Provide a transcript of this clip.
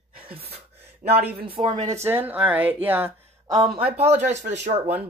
Not even 4 minutes in? Alright, yeah. I apologize for the short one,